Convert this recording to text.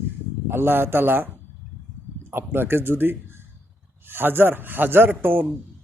আল্লাহ তাআলা আপনাকে যদি হাজার হাজার টন।